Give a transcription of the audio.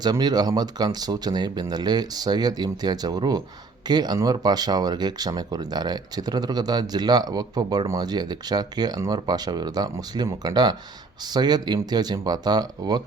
ಜಮೀರ್ ಅಹಮದ್ ಖಾನ್ ಸೂಚನೆ ಬೆನ್ನಲ್ಲೇ ಸೈಯದ್ ಇಮ್ತಿಯಾಜ್ ಅವರು ಕೆ. ಅನ್ವರ್ ಪಾಷಾ ಅವರಿಗೆ ಕ್ಷಮೆ ಕೋರಿದ್ದಾರೆ. ಚಿತ್ರದುರ್ಗದ ಜಿಲ್ಲಾ ವಕ್ಫ್ ಬೋರ್ಡ್ ಮಾಜಿ ಅಧ್ಯಕ್ಷ ಕೆ. ಅನ್ವರ್ ಪಾಷಾ ವಿರುದ್ಧ ಮುಸ್ಲಿಂ ಮುಖಂಡ ಸೈಯದ್ ಇಮ್ತಿಯಾಜ್ ಎಂಬಾತ ವಕ್ಫ್.